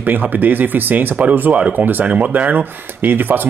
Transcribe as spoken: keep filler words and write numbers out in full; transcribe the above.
Rapidez e eficiência para o usuário, com design moderno e de fácil.